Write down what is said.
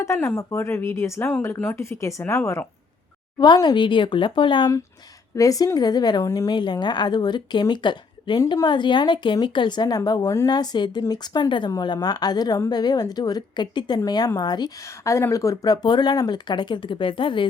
தான் நம்ம போடுற வீடியோஸ்லாம் உங்களுக்கு நோட்டிஃபிகேஷனாக வரும். வாங்க வீடியோக்குள்ளே போகலாம். ரெசின்ங்கிறது வேறு ஒன்றுமே இல்லைங்க, அது ஒரு கெமிக்கல். ரெண்டு மாதிரியான கெமிக்கல்ஸை நம்ம ஒன்றா சேர்த்து மிக்ஸ் பண்ணுறது மூலமாக அது ரொம்பவே வந்துட்டு ஒரு கெட்டித்தன்மையாக மாறி அது நம்மளுக்கு ஒரு பொருளாக நம்மளுக்கு கிடைக்கிறதுக்கு பேர் தான்.